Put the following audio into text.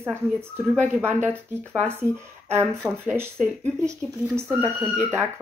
Sachen jetzt drüber gewandert, die quasi vom Flash Sale übrig geblieben sind. Da könnt ihr da